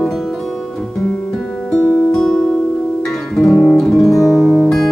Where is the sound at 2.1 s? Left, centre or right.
Centre.